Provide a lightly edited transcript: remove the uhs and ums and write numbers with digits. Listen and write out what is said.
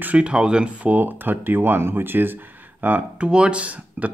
3431, which is towards the